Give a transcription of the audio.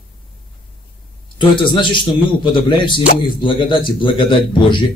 То это значит, что мы уподобляемся Ему и в благодати. Благодать Божья.